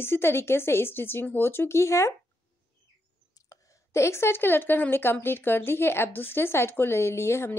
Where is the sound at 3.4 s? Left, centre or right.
Left.